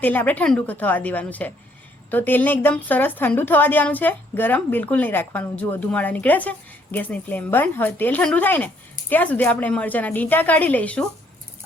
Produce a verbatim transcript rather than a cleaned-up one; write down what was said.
તેલને આપણે ઠંડુ થવા દેવાનું છે. તો તેલને એકદમ સરસ ઠંડુ થવા દેવાનું છે, ગરમ બિલકુલ નહીં રાખવાનું. જુઓ, ધુમાડા નીકળે છે. ગેસની ફ્લેમ બંધ. હવે તેલ ઠંડુ થાય ને ત્યાં સુધી આપણે મરચાંના ડીંટા કાઢી લઈશું.